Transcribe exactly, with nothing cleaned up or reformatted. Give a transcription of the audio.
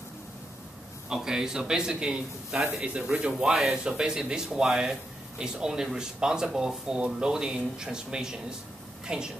Okay, so basically that is the original wire. So basically this wire is only responsible for loading transmissions tension.